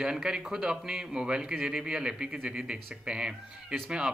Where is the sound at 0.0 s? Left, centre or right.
Centre.